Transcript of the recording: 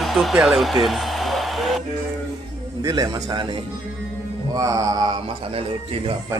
Tutup ya Lek Udin. Endi le masakane? Wah, masakane Lek Udin Pak.